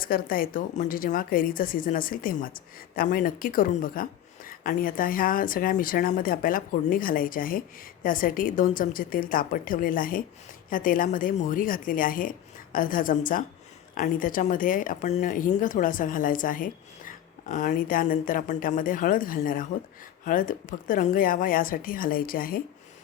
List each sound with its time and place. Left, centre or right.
0.0 s a woman's voice: left